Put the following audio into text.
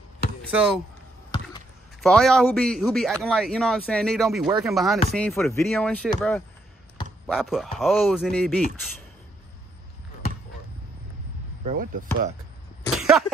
So, for all y'all who be acting like, you know what I'm saying, they don't be working behind the scene for the video and shit, bro. Why I put holes in this bitch? Bro, what the fuck?